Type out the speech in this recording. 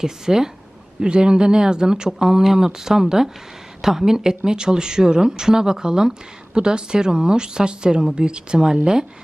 Maskesi. Üzerinde ne yazdığını çok anlayamasam da tahmin etmeye çalışıyorum. Şuna bakalım. Bu da serummuş. Saç serumu büyük ihtimalle.